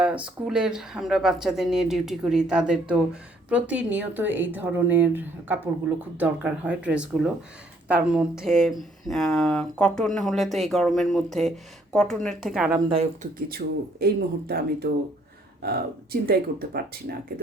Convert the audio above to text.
স্কুলের আমরা বাচ্চাদের নিয়ে ডিউটি করি, তাদের তো প্রতিনিয়ত এই ধরনের কাপড়গুলো খুব দরকার হয়, ড্রেসগুলো। তার মধ্যে কটন হলে তো এই গরমের মধ্যে কটনের থেকে আরামদায়ক তো কিছু এই মুহূর্তে আমি তো চিন্তাই করতে পারছি না। কিন্তু।